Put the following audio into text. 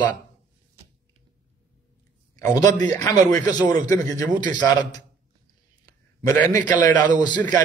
Cuqdadii Xamar way ka soo wareegtay, iminka Jabuuti saaranta. Ninka la yidhaahdo wasiirka.